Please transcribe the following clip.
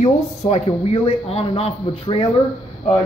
Wheels, so I can wheel it on and off of a trailer.